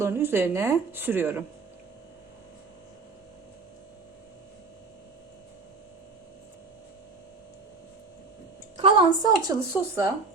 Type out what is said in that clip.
Üzerine sürüyorum. Kalan salçalı sosa